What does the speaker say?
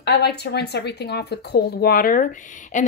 I like to rinse everything off with cold water. And